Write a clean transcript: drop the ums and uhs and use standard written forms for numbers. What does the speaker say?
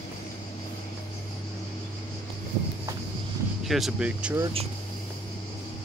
Here's a big church.